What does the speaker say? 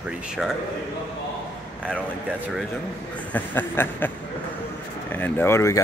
Pretty sharp. I don't think that's original. And what do we got?